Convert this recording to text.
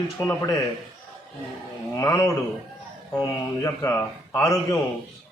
పీల్చుకున్నప్పుడే మానవుడు యొక్క ఆరోగ్యం.